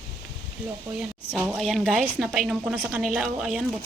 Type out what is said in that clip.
Loko yan. So, ayan guys, napainom ko na sa kanila. Oh, ayan.